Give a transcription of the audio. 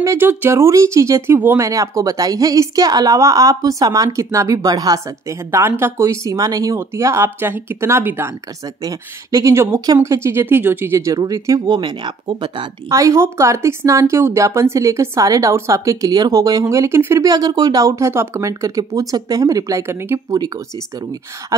में जो जरूरी चीजें थी वो मैंने आपको बताई हैं। इसके अलावा आप सामान कितना भी बढ़ा सकते हैं, दान का कोई सीमा नहीं होती है, आप चाहे कितना भी दान कर सकते हैं, लेकिन जो मुख्य मुख्य चीजें थी, जो चीजें जरूरी थी वो मैंने आपको बता दी। I hope Kartik स्नान के उद्यापन से लेकर सारे डाउट्स आपके क्लियर हो गए होंगे, लेकिन फिर भी अगर कोई डाउट है तो आप कमेंट करके पूछ सकते हैं, मैं रिप्लाई करने की पूरी कोशिश करूंगी।